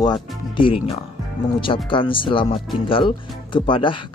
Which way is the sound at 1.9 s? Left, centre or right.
Left.